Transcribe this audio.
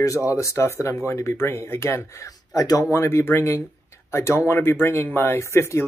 Here's all the stuff that I'm going to be bringing. Again, I don't want to be bringing my 50